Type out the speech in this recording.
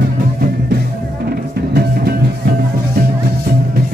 (no speech)